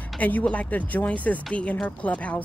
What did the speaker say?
And you would like to join Sis D in her clubhouse.